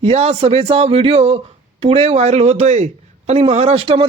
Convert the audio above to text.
या सभेचा व्हिडिओ पुढे व्हायरल होतोय आणि महाराष्ट्रामध्ये.